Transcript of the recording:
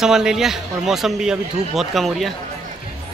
सामान ले लिया और मौसम भी अभी धूप बहुत कम हो रही है।